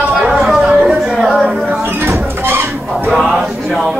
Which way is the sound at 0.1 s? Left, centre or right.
Centre.